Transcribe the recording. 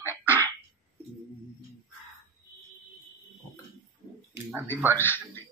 అది పరిస్థితి.